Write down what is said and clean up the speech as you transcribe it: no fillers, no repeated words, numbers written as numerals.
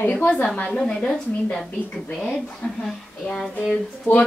Because I'm alone, I don't need a big bed. Yeah, the